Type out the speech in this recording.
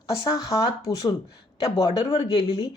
असा हात पुसून त्या बॉर्डरवर गेलेली.